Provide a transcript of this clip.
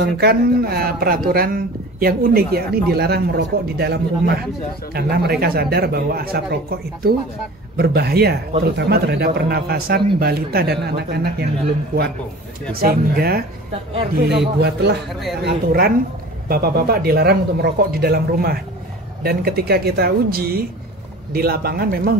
Mengembangkan peraturan yang unik, yakni dilarang merokok di dalam rumah, karena mereka sadar bahwa asap rokok itu berbahaya, terutama terhadap pernafasan balita dan anak-anak yang belum kuat. Sehingga dibuatlah aturan bapak-bapak dilarang untuk merokok di dalam rumah. Dan ketika kita uji di lapangan memang